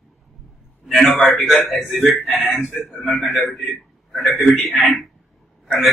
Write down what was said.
Nanoparticle exhibit enhanced thermal conductivity and convection.